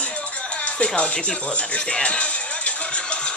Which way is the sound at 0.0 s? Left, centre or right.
Left.